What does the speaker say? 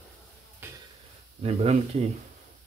Lembrando que